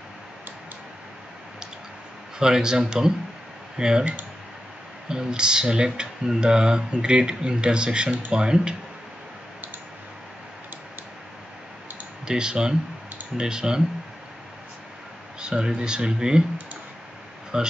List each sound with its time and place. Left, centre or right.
2.3 s speech: centre
5.1 s speech: centre
12.3 s speech: centre
15.4 s speech: centre
17.5 s speech: centre